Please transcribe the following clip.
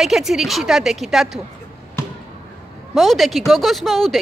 იქეცი რიგში დადექი, დათუ. მოუდექი, გოგოს მოუდექი.